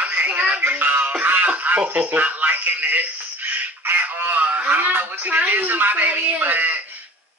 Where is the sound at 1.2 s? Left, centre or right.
Right.